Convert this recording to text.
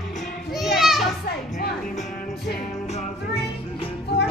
Plie, chasse. 1, 2, 3, 4.